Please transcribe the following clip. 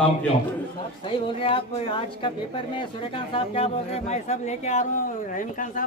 काम किया हूँ। सही बोल रहे हैं आप। आज का पेपर में सूर्यकांत साहब क्या बोल रहे हैं, मैं सब लेके आ रहा हूँ, रहीम खान साहब।